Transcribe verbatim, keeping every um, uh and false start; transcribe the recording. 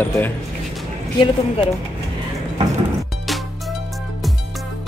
करते हैं। ये लो तुम करो।